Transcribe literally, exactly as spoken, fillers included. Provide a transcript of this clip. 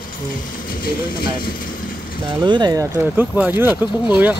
Ừ. Cái lưới nó mềm. Là lưới này là cước dưới là cước bốn mươi á.